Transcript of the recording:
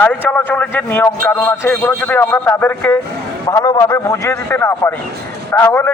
গাড়ি চলাচলের যে নিয়ম কানুন আছে, এগুলো যদি আমরা তাদেরকে ভালোভাবে বুঝিয়ে দিতে না পারি, তাহলে।